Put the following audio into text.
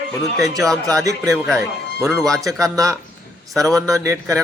म्हणून त्यांच्यावर आमचा अधिक प्रेम काय. म्हणून वाचकांना सर्वांना नेटकऱ्यांना.